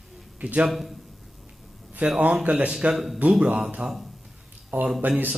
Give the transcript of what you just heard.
कि जब फ़िरौन का लश्कर डूब रहा था और बनी।